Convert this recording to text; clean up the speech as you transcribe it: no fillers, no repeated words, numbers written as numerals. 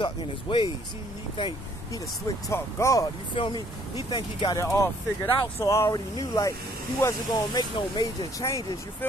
Stuck in his ways. He think he the slick talk God, you feel me? He think he got it all figured out, so I already knew like he wasn't gonna make no major changes, you feel